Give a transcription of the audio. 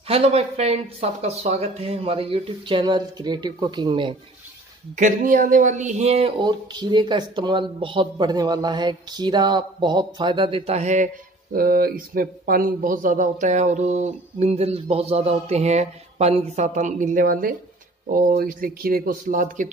Hello my friends, आपका स्वागत है हमारे YouTube channel creative cooking में। गर्मी आने वाली है और खीरे का इस्तेमाल बहुत बढ़ने वाला है। खीरा बहुत फ़ायदा देता है, इसमें पानी बहुत ज़्यादा होता है और मिनरल बहुत ज़्यादा होते हैं पानी के साथ हम मिलने वाले, और इसलिए खीरे को सलाद के।